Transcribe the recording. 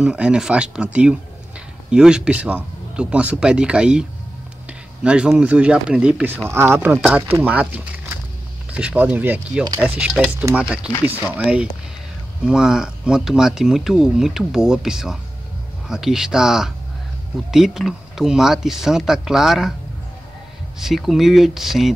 É Nefasto Plantio. E hoje, pessoal, tô com uma super dica aí. Nós vamos hoje aprender, pessoal, a plantar tomate. Vocês podem ver aqui, ó, essa espécie de tomate aqui, pessoal, é uma tomate muito, muito boa, pessoal. Aqui está o título: Tomate Santa Clara 5800.